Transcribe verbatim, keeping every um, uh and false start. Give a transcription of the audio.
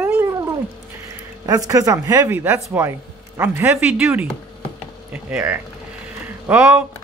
That's 'cause I'm heavy, that's why. I'm heavy duty. Oh.